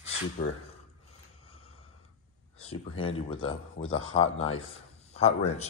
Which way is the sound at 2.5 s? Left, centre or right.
Centre.